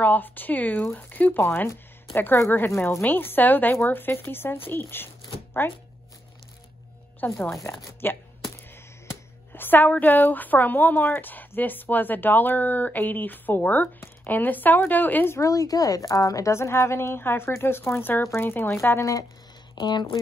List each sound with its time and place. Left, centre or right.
0.0 s a woman's voice: left
7.2 s a woman's voice: left
9.5 s a woman's voice: left
15.3 s a woman's voice: left
19.7 s speech: left